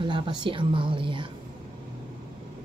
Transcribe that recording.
Wala pa si Amalia.